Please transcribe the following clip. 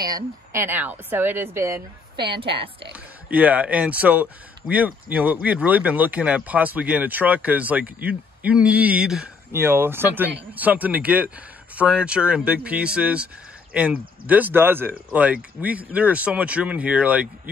In and out. So it has been fantastic. Yeah, and so we have, you know, we had really been looking at possibly getting a truck because like you need, you know, something to get furniture and big pieces, and this does it. Like there is so much room in here. Like